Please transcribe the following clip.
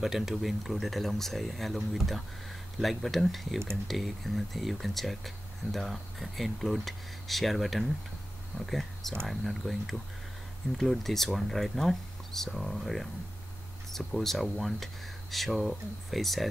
Button to be included along with the like button, you can take and you can check the include share button. Okay, so I'm not going to include this one right now. So suppose I want show face.